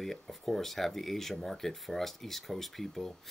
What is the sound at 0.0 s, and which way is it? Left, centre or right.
Speech, centre.